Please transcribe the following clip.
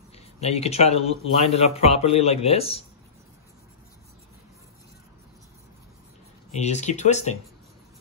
Now you could try to line it up properly like this. And you just keep twisting.